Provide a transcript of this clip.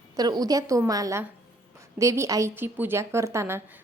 तर उद्या तुम्हाला देवी आईची पूजा करताना.